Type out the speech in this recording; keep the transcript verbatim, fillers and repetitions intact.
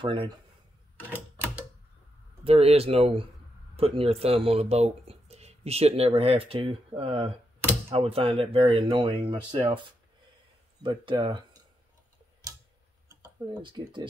Printed. There is no putting your thumb on a bolt. You should never have to. Uh, I would find that very annoying myself. But uh, let's get this.